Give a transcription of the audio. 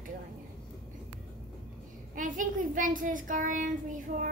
Doing it. And I think we've been to this garden before.